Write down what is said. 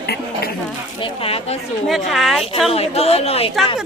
แม่ค้าก็สวย แม่ค้าช่อง อร่อยก็ YouTube อร่อย ช่อง ค่ะ